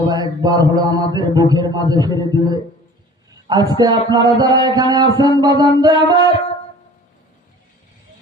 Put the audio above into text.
একবার হলো আমাদের বুকের মাঝে ফিরে দিবে। আজকে আপনারা যারা এখানে আছেন বাজান রে আমার।